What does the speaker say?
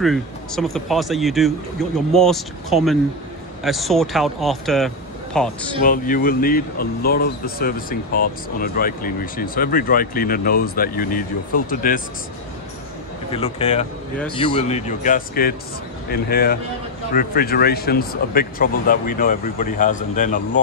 Through some of the parts that you do, your most common sought out after parts. Well, you will need a lot of the servicing parts on a dry cleaning machine. So every dry cleaner knows that you need your filter discs. If you look here, yes, you will need your gaskets in here. Refrigeration's a big trouble that we know everybody has, and then a lot